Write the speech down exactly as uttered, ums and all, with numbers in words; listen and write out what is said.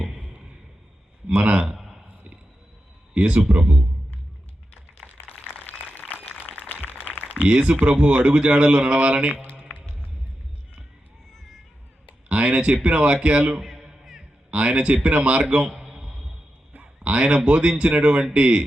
మన యేసు ప్రభు. యేసు ప్రభు అడుగుజాడల్లో నడవాలని, ఆయన చెప్పిన వాక్యాలు, ఆయన చెప్పిన మార్గం, ఆయన బోధించినటువంటి.